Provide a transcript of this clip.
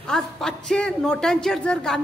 आज 500 नोटांचेर जर गांधी.